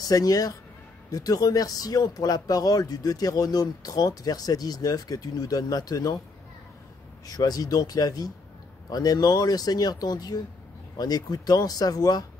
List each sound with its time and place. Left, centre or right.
0.1 s speech: left
7.2 s speech: left